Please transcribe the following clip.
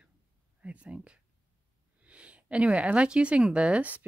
I think. Anyway, I like using this.